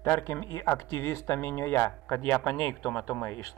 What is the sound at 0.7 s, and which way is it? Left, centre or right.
Speech, left.